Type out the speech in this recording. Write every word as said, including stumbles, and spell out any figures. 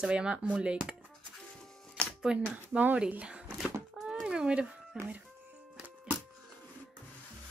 Se va a llamar Moon Lake. Pues nada, vamos a abrirla. Ay, me muero, me muero.